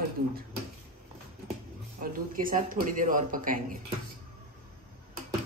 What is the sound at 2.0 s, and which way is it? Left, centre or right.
A woman's voice, right.